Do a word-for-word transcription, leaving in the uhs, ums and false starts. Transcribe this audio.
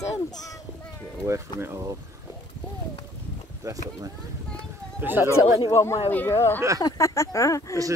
Get away from it all. Definitely. This Not tell anyone where we go. This is.